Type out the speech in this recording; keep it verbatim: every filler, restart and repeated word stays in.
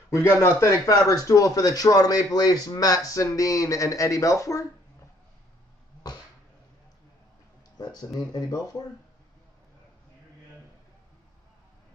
We've got an Authentic Fabrics duel for the Toronto Maple Leafs, Mats Sundin and Eddie Belfour. Mats Sundin, Eddie Belfour.